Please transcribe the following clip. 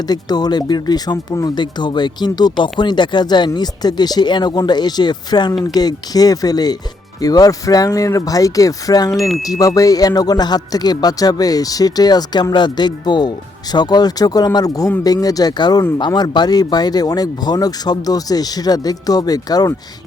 দেখতে হলে ভিডিওটি সম্পূর্ণ দেখতে হবে। কিন্তু তখনই দেখা যায় নিচ থেকে সেই অ্যানাকোন্ডা এসে ফ্র্যাঙ্কলিনকে খেয়ে ফেলে। এবার ফ্র্যাঙ্কলিনের ভাইকে ফ্র্যাঙ্কলিন কিভাবে অ্যানাকোন্ডার হাত থেকে বাঁচাবে সেটাই আজকে আমরা দেখব। সকাল সকাল আমার ঘুম ভেঙে যায়, কারণ আমার বাড়ির বাইরে অনেক ভয়ানক শব্দ হচ্ছে, সেটা দেখতে হবে। কারণ